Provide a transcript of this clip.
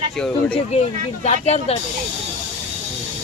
तुमचे जात्यार जाते.